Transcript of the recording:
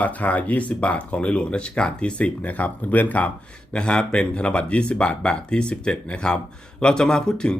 ราคา 20 บาทของในหลวงรัชกาลที่ 10 นะครับเพื่อนๆครับนะฮะเป็นธนบัตร 20 บาทแบบที่ 17 นะครับเราจะมาพูดถึง